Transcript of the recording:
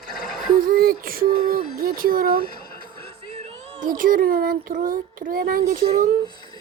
Hızlı şunu geçiyorum. Geçiyorum hemen turu. Turu hemen geçiyorum.